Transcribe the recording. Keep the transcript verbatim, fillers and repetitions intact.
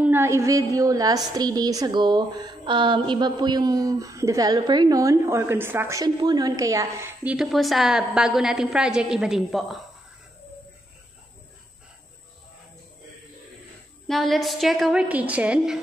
Na i-video last three days ago, um, iba po yung developer nun or construction po nun, kaya dito po sa bago nating project, iba din po. Now, let's check our kitchen.